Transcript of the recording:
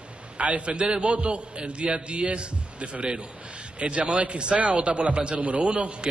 A defender el voto el día 10 de febrero. El llamado es que salgan a votar por la plancha número 1.